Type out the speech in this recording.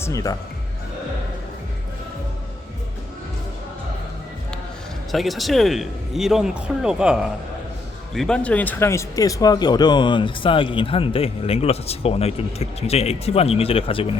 자, 이게 사실 이런 컬러가 일반적인 차량이 쉽게 소화하기 어려운 색상이긴 한데 랭글러 자체가 워낙에 좀 굉장히 액티브한 이미지를 가지고 있는